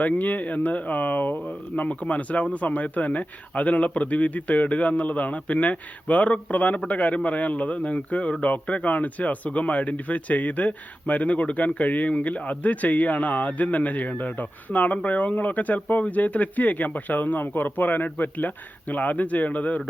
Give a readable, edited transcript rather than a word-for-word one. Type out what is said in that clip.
തുടങ്ങി എന്ന് നമുക്ക് മനസ്സിലാവുന്ന സമയത്ത് തന്നെ അതിനുള്ള പ്രതിവിധി തേടുക എന്നുള്ളതാണ്. പിന്നെ വേറൊരു പ്രധാനപ്പെട്ട കാര്യം പറയാനുള്ളത്, നിങ്ങൾക്ക് ഒരു ഡോക്ടറെ കാണിച്ച് അസുഖം ഐഡൻറ്റിഫൈ ചെയ്ത് മരുന്ന് കൊടുക്കാൻ കഴിയുമെങ്കിൽ അത് ചെയ്യുകയാണ് ആദ്യം തന്നെ ചെയ്യേണ്ടത് കേട്ടോ. നാടൻ പ്രയോഗങ്ങളൊക്കെ ചിലപ്പോൾ വിജയത്തിലെത്തിയേക്കാം, പക്ഷേ അതൊന്നും നമുക്ക് ഉറപ്പ് പറയാനായിട്ട് പറ്റില്ല. നിങ്ങൾ ആദ്യം ചെയ്യേണ്ടത് ഒരു